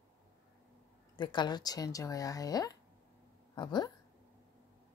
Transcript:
ये colour change हो गया है ये। अब।